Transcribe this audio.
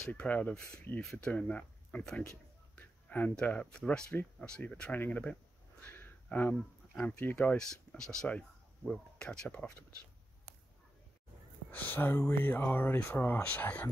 Proud of you for doing that, and thank you. And for the rest of you, I'll see you at training in a bit. And for you guys, as I say, we'll catch up afterwards. So we are ready for our second